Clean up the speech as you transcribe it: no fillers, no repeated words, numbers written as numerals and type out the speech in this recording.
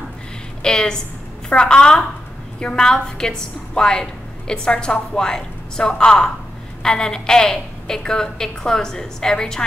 Is for ah, your mouth gets wide. It starts off wide. So ah, and then A, it closes. Every time.